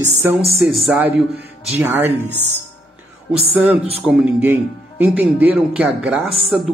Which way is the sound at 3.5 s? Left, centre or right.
Centre.